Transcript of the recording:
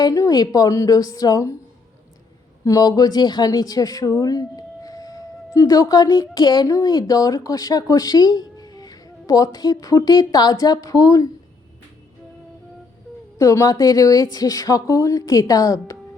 কেন এ পণ্ডশ্রম, মগজে হানিছ শূল? দোকানে কেন এ দর কষাকষি, পথে ফুটে তাজা ফুল। তোমাতে রয়েছে সকল কেতাব।